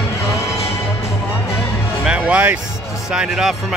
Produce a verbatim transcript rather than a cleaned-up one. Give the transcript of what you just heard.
Matt Weiss just signed it off for my.